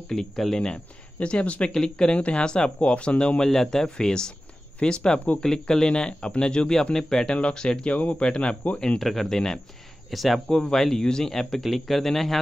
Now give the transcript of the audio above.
Click कर लेना है। जैसे आप उस पर क्लिक करेंगे तो यहाँ से आपको ऑप्शन मिल जाता है फेस। फेस पे आपको क्लिक कर लेना है। अपना जो भी आपने pattern lock set किया होगा वो पैटर्न आपको एंटर कर देना है। इसे आपको while using app पे क्लिक कर देना है। यहाँ।